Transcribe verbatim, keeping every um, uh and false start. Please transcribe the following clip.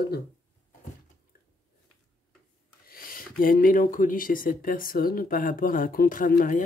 Il y a une mélancolie chez cette personne par rapport à un contrat de mariage.